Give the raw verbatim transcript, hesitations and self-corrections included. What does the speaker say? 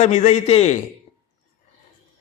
ఇదైతే.